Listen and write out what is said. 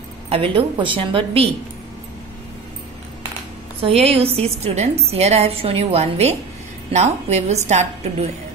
I will do question number B. So here you see students, here I have shown you one way. Now we will start to do.